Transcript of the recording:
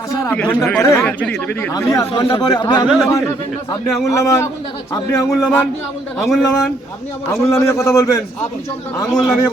আধ ঘন্টা পরে, আমি আধ ঘন্টা পরে, আপনি আঙুল নামান, আপনি আঙুল নামান, আপনি আঙুল নামান, আঙুল নামান, আঙুল নামিয়ে কথা বলবেন, আঙুল নামিয়ে।